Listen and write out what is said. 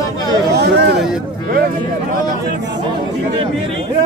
4 kilo 7.